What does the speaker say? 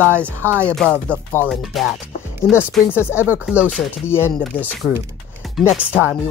Lies high above the fallen bat, and thus brings us ever closer to the end of this group. Next time we